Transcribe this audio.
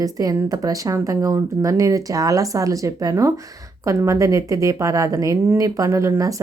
చేస్తే ఎంత ప్రశాంతంగా ఉంటుందని నేను చాలాసార్లు చెప్పాను. కొంతమంది నిత్య దీపారాధన ఎన్ని పనులున్నా.